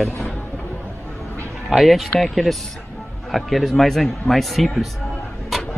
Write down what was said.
Aí a gente tem aqueles mais simples.